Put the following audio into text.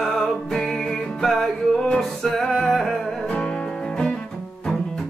I'll be by your side.